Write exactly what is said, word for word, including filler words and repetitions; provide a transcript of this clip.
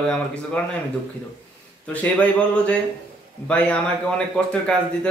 আমার কিছু করার নাই, আমি দুঃখিত। তো সেই ভাই বললো যে ভাই আমাকে অনেক কষ্টের কাজ দিতে।